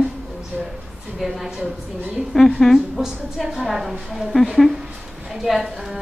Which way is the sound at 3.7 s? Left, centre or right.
Centre.